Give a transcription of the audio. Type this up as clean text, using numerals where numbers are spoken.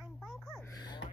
I'm buying clothes.